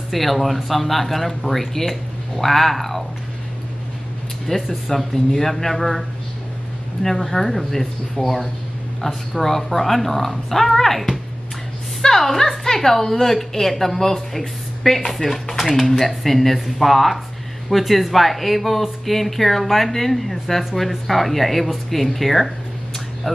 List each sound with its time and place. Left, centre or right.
0.1 s speech: centre
4.5 s speech: left
4.8 s a woman's voice: centre